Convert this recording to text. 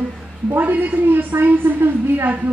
बडीले चाहिँ yo sign symptoms दिइरहेको थियो।